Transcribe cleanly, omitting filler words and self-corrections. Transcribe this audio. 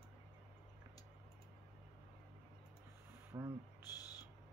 Front.